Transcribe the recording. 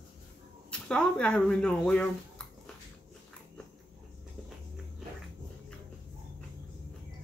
So I hope y'all have been doing well.